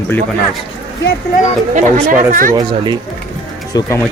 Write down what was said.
संपली पण आज. तर पाऊस पडायला सुरुवात झाली. सुका.